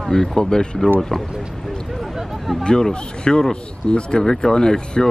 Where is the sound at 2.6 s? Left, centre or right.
Left.